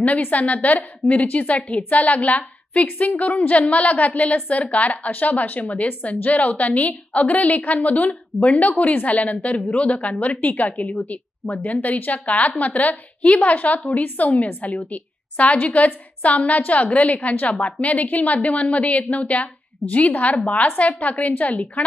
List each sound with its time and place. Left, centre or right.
0.0 s a woman's voice: left
10.3 s a woman's voice: left